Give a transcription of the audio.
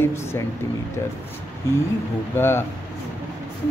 Centimetre ही होगा।